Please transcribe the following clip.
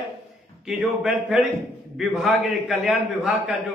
कि जो वेलफेयर विभाग, कल्याण विभाग का जो